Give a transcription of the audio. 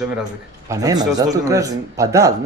Čemu je razlika? Pa nema, zato kažem, pa da.